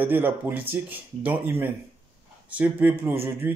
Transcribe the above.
La politique dont il mène. Ce peuple aujourd'hui.